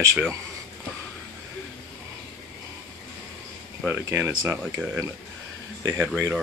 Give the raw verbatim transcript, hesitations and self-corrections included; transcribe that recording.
Nashville. But again, it's not like a, and they had radar.